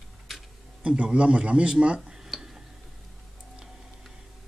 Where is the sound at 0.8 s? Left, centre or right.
Right.